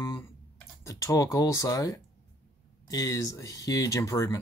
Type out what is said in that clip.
The torque also is a huge improvement.